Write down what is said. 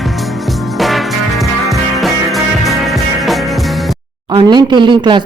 Online tailoring class.